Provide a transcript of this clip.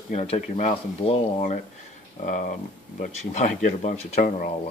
You know, take your mouth and blow on it, but you might get a bunch of toner all